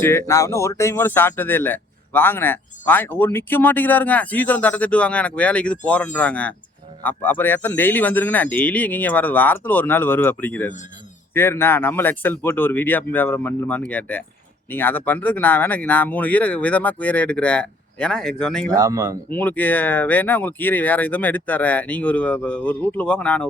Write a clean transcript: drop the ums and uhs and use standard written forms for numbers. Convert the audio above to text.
நான் இன்னும் ஒரு டைம் கூட சாப்பிட்டதே இல்லை. வாங்கினேன், வாங்கி ஒரு நிக்க மாட்டேங்கிறாருங்க. சீக்கிரம் தட்டை தட்டுவாங்க, எனக்கு வேலைக்கு இது போறேன்றாங்க. அப்புறம் எத்தனை டெய்லி வந்துருங்கண்ணா, டெய்லி எங்கேங்க வர்றது, வாரத்தில் ஒரு நாள் வருவேன் அப்படிங்கிறாரு. சரிண்ணா நம்மள எக்ஸல் போட்டு ஒரு இடியாப்பம் வியாபாரம் பண்ணணுமான்னு கேட்டேன். நீங்க அதை பண்றதுக்கு நான் வேணா நான் 3 கீரை விதமா கீரை எடுக்கிறேன். ஏன்னா சொன்னீங்களா? ஆமாங்க. உங்களுக்கு வேணா உங்களுக்கு கீரை வேற விதமா எடுத்து தரேன். நீங்க ஒரு ரூட்ல போங்க, நான் ஒரு